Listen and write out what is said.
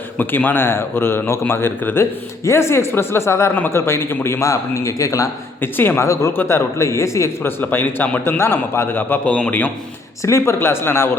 முக்கியமான ஒரு நோக்கமாக இருக்கிறது. ஏசி எக்ஸ்பிரஸில் சாதாரண மக்கள் பயணிக்க முடியுமா அப்படின்னு நீங்கள் கேட்கலாம். நிச்சயமாக கொல்கத்தா ரூட்டில் ஏசி எக்ஸ்பிரஸில் பயணித்தா மட்டும்தான் நம்ம பாதுகாப்பாக போக முடியும். ஸ்லீப்பர் கிளாஸில் நான் ஒரு